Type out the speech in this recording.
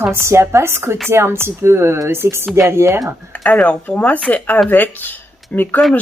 Quand il n'y a pas ce côté un petit peu sexy derrière. Alors pour moi c'est avec, mais comme